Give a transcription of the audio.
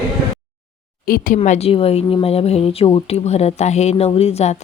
इथे माझी वहिनी माझ्या बहिणीची ओटी भरत आहे. नवरी जात.